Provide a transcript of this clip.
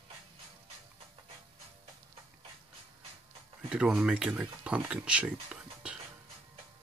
I did want to make it like a pumpkin shape, but.